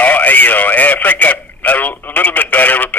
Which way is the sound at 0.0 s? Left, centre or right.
Left.